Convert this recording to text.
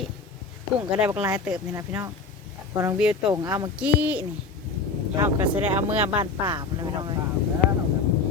กุ้งก็ได้บักหลายเติบนี่นะพี่น้อง พอน้องบิวตรงเอาเมื่อกี้นี่ เฮาก็สิได้เอาเมื่อบ้านป่าพุ่นแล้วพี่น้องเอ้ย